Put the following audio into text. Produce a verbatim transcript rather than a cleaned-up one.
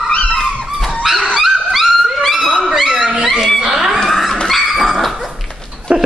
You're not hungry or anything, huh?